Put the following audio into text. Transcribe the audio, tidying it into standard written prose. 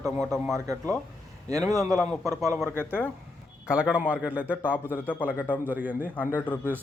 Tomato మార్కెట్లో 830 రూపాయల వరకు అయితే కలకడ మార్కెట్లో అయితే టాప్ ధర అయితే పలకటం జరిగింది. 100 రూపీస్.